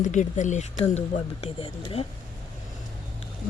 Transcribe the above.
ಒಂದು ಗಿಡದಲ್ಲಿ ಎಷ್ಟೊಂದು ಹೂವು ಬಿಟ್ಟಿದೆ ಅಂದರೆ.